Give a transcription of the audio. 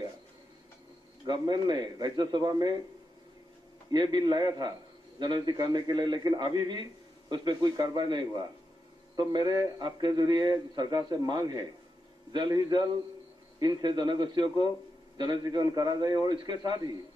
Government ने राज्यसभा में ये बिल लाया था जनजाति करने के लिए, लेकिन अभी भी उस पर कोई कार्रवाई नहीं हुआ। तो मेरे आपके जरिए सरकार से मांग है, जल्द ही जल्द इन छह जनगोष्ठियों को जनजातिकरण करा जाए और इसके साथ ही।